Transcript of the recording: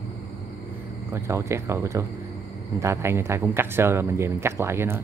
Có chỗ chét rồi, có chỗ người ta thay người ta cũng cắt sơ rồi, mình về mình cắt lại cái nữa.